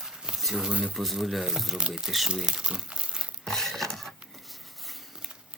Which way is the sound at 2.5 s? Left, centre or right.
Right.